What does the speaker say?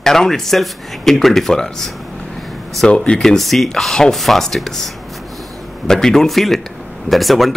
around itself in 24 hours. So you can see how fast it is. But we don't feel it. That is a wonder.